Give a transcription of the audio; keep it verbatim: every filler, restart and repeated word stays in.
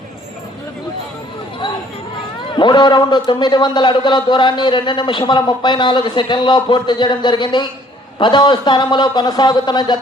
మూడో రౌండ్ తొమ్మిది వందల అడుగుల దూరాన్ని రెండు నిమిషముల ముప్పై నాలుగు సెకండ్లో పూర్తి చేయడం జరిగింది. పదవ స్థానంలో కొనసాగుతున్న జత.